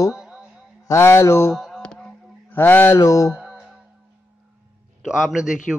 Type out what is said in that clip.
Hello hello. तो आपने देखी।